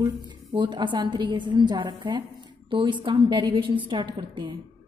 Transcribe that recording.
बहुत आसान तरीके से समझा रखा है। तो इसका हम डेरिवेशन स्टार्ट करते हैं।